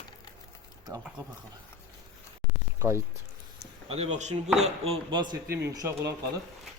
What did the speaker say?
Tamam, kapat kapat. Kayıt. Hadi bak şimdi bu da o bahsettiğim yumuşak olan kalıp.